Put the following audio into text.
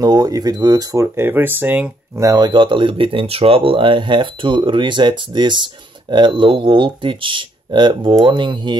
Know if it works for everything. Now I got a little bit in trouble. I have to reset this low voltage warning here.